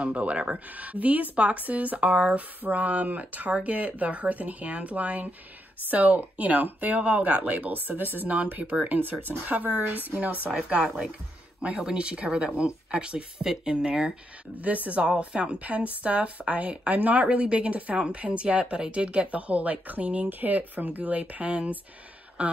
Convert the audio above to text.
But whatever. These boxes are from Target, the Hearth and Hand line. So, you know, they have all got labels. So this is non-paper inserts and covers, you know, so I've got like my Hobonichi cover that won't actually fit in there. This is all fountain pen stuff. I'm not really big into fountain pens yet, but I did get the whole like cleaning kit from Goulet Pens.